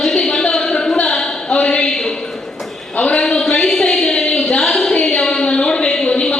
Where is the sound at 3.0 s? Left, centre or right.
Left.